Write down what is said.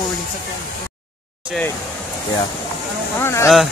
Shade. Yeah.